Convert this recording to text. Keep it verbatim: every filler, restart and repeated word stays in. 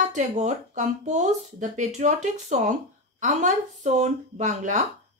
Tagore composed the patriotic song Amar Son Bangla.